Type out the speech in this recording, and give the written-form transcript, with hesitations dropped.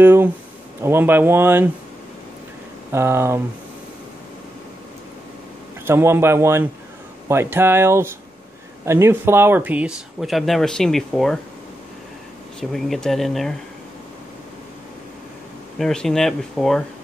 A 1x1, some 1x1 white tiles, a new flower piece, which I've never seen before. See if we can get that in there. Never seen that before.